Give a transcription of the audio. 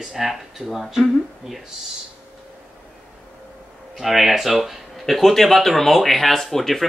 This app to launch. Yes. Alright guys, so the cool thing about the remote, it has 4 different